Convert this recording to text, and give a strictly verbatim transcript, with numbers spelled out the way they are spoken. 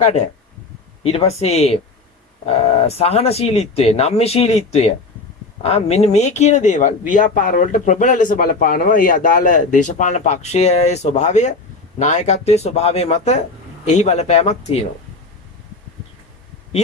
කඩ, ඊට පස්සේ සහනශීලීත්වය, නම්‍යශීලීත්වය, ආ මෙන්න මේ කියන දේවල් ව්‍යාපාර වලට ප්‍රබල ලෙස බලපානවා. ඒ අදාළ දේශපාලන පක්ෂයේ ස්වභාවය, නායකත්වයේ ස්වභාවය මත එහි බලපෑමක් තියෙනවා.